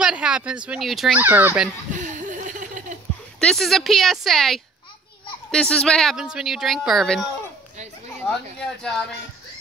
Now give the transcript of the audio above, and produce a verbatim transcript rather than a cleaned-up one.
What happens when you drink bourbon? This is a P S A. This is what happens when you drink bourbon. On you go, Tommy.